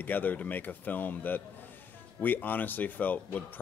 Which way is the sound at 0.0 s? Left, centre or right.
Left.